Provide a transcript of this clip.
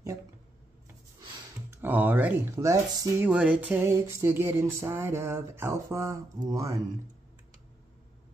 Yep. Alrighty, let's see what it takes to get inside of Alpha 1.